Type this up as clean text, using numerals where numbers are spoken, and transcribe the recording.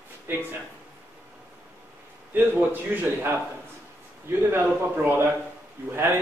Example. This is what usually happens. You develop a product, you have